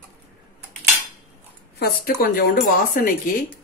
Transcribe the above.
First கொஞ்சோண்டு வாசனைக்கு.